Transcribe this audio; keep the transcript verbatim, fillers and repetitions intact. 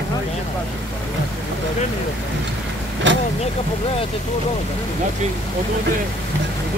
Evo, neka pogledajte tu dole. Znači, od ovde.